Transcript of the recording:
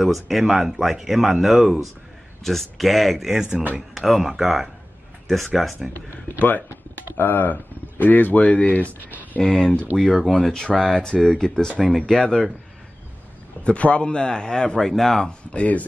It was in my nose, just gagged instantly. Oh my God, disgusting. But it is what it is, and we are going to try to get this thing together. The problem that I have right now is